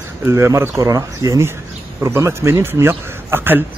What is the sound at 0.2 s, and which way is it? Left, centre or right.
A man's voice, right.